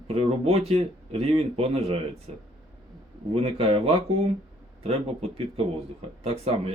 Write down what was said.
При роботі рівень понижається. Виникає вакуум, треба підпитка воздуха. Так само.